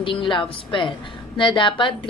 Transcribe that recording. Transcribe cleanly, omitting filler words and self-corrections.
Love spell na dapat.